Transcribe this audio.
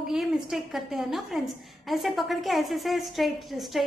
ये मिस्टेक करते हैं ना फ्रेंड्स, ऐसे पकड़ के ऐसे से स्ट्रेट।